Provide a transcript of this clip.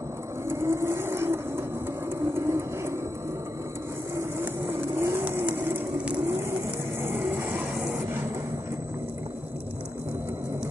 (no speech)